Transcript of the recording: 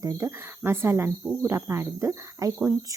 ಮಸಾಲನ್ ಪೂರ ಪಾಡ್ದ್ ಐಕ್ ಒಂಚೂರು.